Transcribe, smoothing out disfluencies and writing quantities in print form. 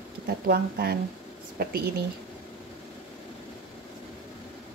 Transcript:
Kita tuangkan seperti ini.